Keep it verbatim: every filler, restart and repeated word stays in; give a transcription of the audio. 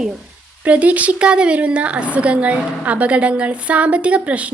പ്രതീക്ഷിക്കാതെ വരുന്ന അസുഖങ്ങൾ, അപകടങ്ങൾ, സാമ്പത്തിക പ്രശ്നങ്ങൾ.